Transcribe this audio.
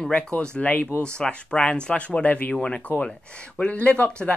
Records label slash brand slash whatever you want to call it. Will it live up to that